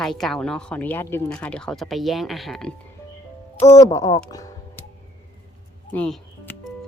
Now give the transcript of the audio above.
เก่าเนาะขออนุญาตดึงนะคะ เดี๋ยวเขาจะไปแย่งอาหาร เออบ่ออก นี่